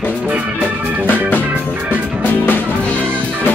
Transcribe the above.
(no speech)